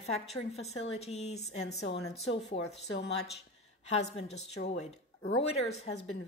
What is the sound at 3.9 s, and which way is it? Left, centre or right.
Speech, left.